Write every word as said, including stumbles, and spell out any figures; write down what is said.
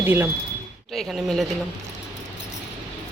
দিলাম, এখানে মেলে দিলাম।